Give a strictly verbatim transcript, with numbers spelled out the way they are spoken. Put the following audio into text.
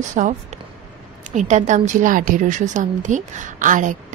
Soft. এটার দাম ছিল আঠেরোশো সামথিং। আর একটা।